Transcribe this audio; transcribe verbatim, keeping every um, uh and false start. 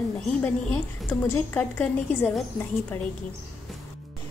नहीं बनी है तो मुझे कट करने की ज़रूरत नहीं पड़ेगी।